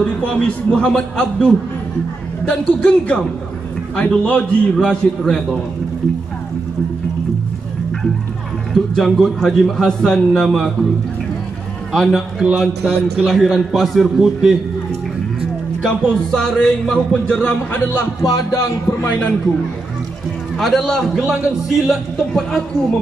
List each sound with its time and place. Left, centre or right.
0.0 s a man's voice: centre
4.7 s a man's voice: centre
8.7 s a man's voice: centre
11.9 s a man's voice: centre
12.4 s a man's voice: centre
13.2 s a man's voice: centre
16.3 s a man's voice: centre
18.2 s speech: left
18.9 s a man's voice: left
20.5 s a man's voice: centre
21.2 s a man's voice: centre
22.3 s a man's voice: centre